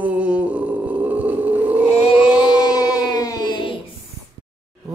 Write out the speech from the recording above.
Face.